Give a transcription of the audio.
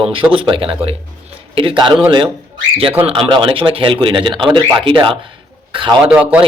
সবুজ পায়খানা করে। এটির কারণ হলেও যখন আমরা অনেক সময় খেয়াল করি না যে আমাদের পাখিটা খাওয়া দাওয়া করে।